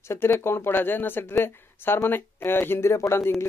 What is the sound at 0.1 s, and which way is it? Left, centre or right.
Speech, left.